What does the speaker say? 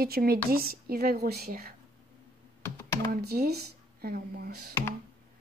Si tu mets 10, il va grossir. Moins 10, ah non, moins 100.